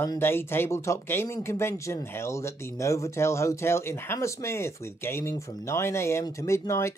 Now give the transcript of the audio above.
One-day tabletop gaming convention held at the Novotel Hotel in Hammersmith, with gaming from 9 AM to midnight.